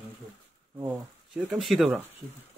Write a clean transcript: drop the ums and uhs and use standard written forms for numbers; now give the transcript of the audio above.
ꯑꯣ, ꯁꯤꯗ ꯀꯩꯝ ꯁꯤꯗꯕ꯭ꯔꯥ? ꯁꯤꯗꯦ꯫